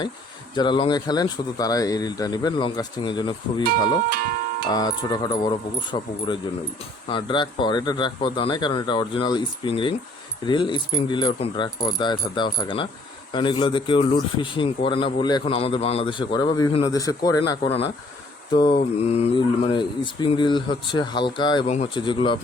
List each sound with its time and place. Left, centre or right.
0.5 s speech: centre
3.7 s speech: right
4.7 s a man's voice: centre